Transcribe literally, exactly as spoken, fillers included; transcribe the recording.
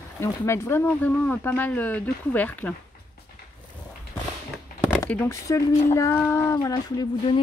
Et on peut mettre vraiment, vraiment pas mal de couvercles. Et donc celui-là, voilà, je voulais vous donner.